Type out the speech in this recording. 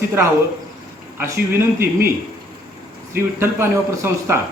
राहावं अशी विनंती मी श्री विठ्ठल पाणी वापर संस्था.